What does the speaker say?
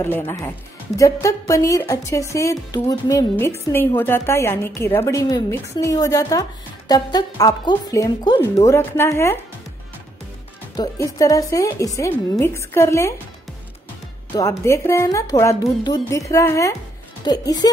लेना है। जब तक पनीर अच्छे से दूध में मिक्स नहीं हो जाता, यानी कि रबड़ी में मिक्स नहीं हो जाता, तब तक आपको फ्लेम को लो रखना है। तो इस तरह से इसे मिक्स कर लें। तो आप देख रहे हैं ना, थोड़ा दूध दूध दिख रहा है। तो इसे